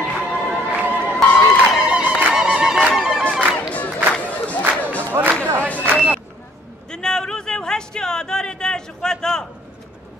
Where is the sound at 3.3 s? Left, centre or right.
Right.